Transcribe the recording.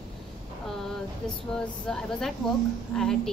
I was at work. I had